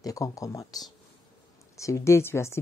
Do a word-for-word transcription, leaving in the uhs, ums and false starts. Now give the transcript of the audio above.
They can't come out. Till date, we are still.